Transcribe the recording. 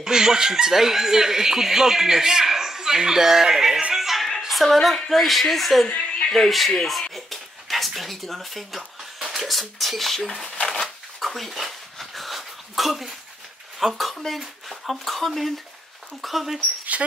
I've been watching today, it's called Vlogmas. And so Ella, there she is then. There she is. Quick, that's bleeding on a finger. Get some tissue. Quick. I'm coming. I'm coming. I'm coming. I'm coming.